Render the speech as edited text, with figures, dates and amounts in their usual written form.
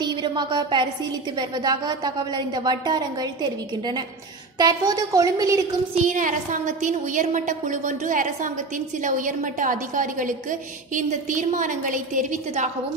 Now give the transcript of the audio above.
தீவிரமாக பரிசீலித்து வருவதாக தகவல் அறிந்த வட்டாரங்கள் தெரிவிக்கின்றன. தற்போது கொழும்பில் இருக்கும் சீன அரசாங்கத்தின் உயர்மட்ட குழு ஒன்று அரசாங்கத்தின் சில உயர்மட்ட அதிகாரிகளுக்கு இந்த தீர்மானங்களை தெரிவித்ததாகவும்.